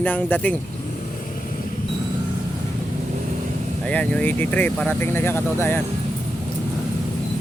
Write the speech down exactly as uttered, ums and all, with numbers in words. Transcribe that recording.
Ng dating. Ayan, yung eighty-three, parating na siya katoda, ayan.